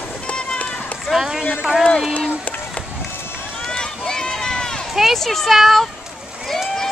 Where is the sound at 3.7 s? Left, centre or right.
Centre.